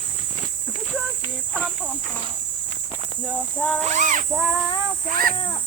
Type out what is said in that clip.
해줘야지. 파란 파란 파란. 너 사랑 사랑 사랑.